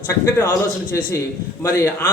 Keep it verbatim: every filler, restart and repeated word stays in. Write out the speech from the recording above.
చక్కటి ఆలోచన చేసి మరి.